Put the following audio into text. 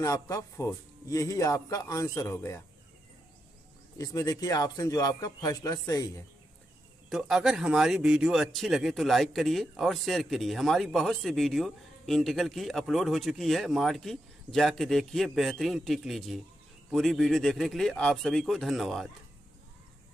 आपका 4, यही आपका आंसर हो गया। इसमें देखिए ऑप्शन जो आपका फर्स्ट क्लास सही है। तो अगर हमारी वीडियो अच्छी लगे तो लाइक करिए और शेयर करिए। हमारी बहुत सी वीडियो इंटीग्रल की अपलोड हो चुकी है मार्ट की, जाके देखिए, बेहतरीन टिक लीजिए। पूरी वीडियो देखने के लिए आप सभी को धन्यवाद।